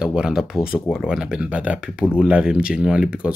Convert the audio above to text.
Ta ku va rhandza Post ku walowa na Benny, but there are people who love him genuinely because.